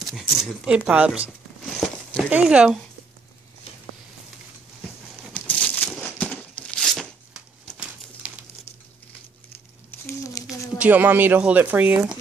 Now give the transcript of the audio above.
It popped. There you go. Do you want Mommy to hold it for you?